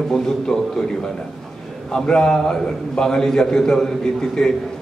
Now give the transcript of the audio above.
বন্ধুত্ব তৈরি হয় না। আমরা বাঙালি জাতীয়তাবাদের ভিত্তিতে।